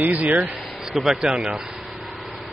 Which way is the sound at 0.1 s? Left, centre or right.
Centre.